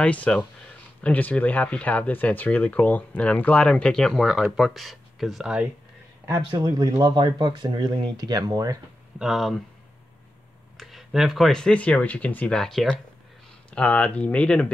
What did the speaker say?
So I'm just really happy to have this, and it's really cool. And I'm glad I'm picking up more artbooks, because I absolutely love artbooks and really need to get more. Then of course this here, which you can see back here, the Made in